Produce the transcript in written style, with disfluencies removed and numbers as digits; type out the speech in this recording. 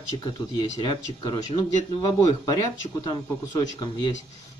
Рябчика тут есть, рябчик, короче. Ну, где-то в обоих по рябчику там, по кусочкам есть.